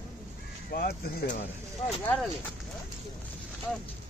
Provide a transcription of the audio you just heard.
ಯಾರಲ್ಲಿ?